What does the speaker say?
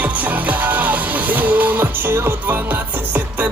Дівчинка, і уночі о 12 всі тебе.